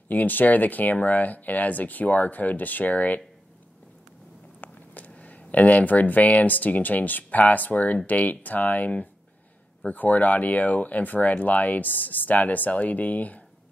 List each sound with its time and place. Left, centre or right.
0.1 s speech: left
4.6 s speech: left